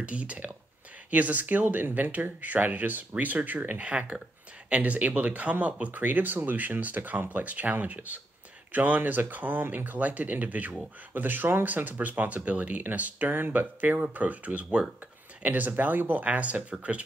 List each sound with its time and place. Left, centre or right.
0.0 s speech: right
3.8 s speech: right
13.9 s speech: right
15.4 s speech: right
16.3 s speech: right